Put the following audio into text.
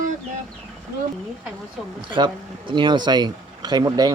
ลืม มีไข่มดส้ม ครับ ทีนี้เราใส่ไข่มดแดง